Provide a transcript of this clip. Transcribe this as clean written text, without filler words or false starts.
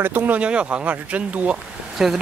这东正教教堂啊是真多，现在是。